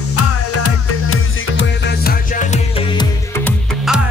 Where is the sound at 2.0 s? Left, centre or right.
Left.